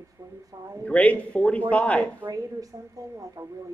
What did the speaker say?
45. Grade 45. 45th grade or something, like a really